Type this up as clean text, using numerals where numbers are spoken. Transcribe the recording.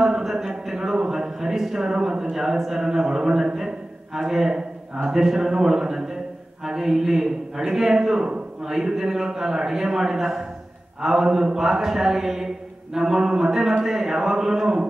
ಕೃತಜ್ಞತೆಗಳು Harish sir ಮತ್ತು ಜಾವೇದ್ ಸರನ್ನ ಒಳಗೊಂಡಂತೆ, ಹಾಗೆ ಅಧ್ಯಕ್ಷರನ್ನು ಒಳಗೊಂಡಂತೆ, ಹಾಗೆ ಇಲ್ಲಿ ಅಡುಗೆ ಅಂತೂ 5 ದಿನಗಳ ಕಾಲ ಅಡುಗೆ ಮಾಡಿದ ಆ ಒಂದು ಪಾಕಶಾಲೆಯಲ್ಲಿ ನಮ್ಮನ್ನು ಮತ್ತೆ ಮತ್ತೆ ಯಾವಾಗಲೂ.